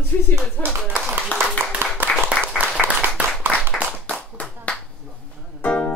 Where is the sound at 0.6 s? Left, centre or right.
Right.